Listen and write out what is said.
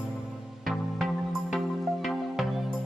(no speech)